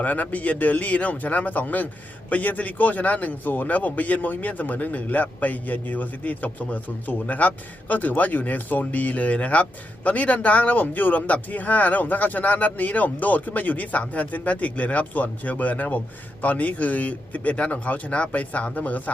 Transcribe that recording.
แล้วนะไปเยือนเดอร์ลี่นะผมชนะมา 2-1 ไปเยือนเซริโก้ชนะ 1-0 นะผมไปเยือนโบฮีเมียนเสมอ 1-1 และไปเยือนยูนิเวอร์ซิตี้จบเสมอ 0-0 นะครับก็ถือว่าอยู่ในโซนดีเลยนะครับตอนนี้ดันดังนะผมอยู่ลำดับที่ 5 นะผมถ้าเขาชนะนัดนี้นะผมโดดขึ้นมาอยู่ที่ 3 แทนเซนต์แพทริกเลยนะครับส่วนเชลเบิร์นนะครับผมตอนนี้คือ 11 นัดของเขาชนะไป 3 เสมอ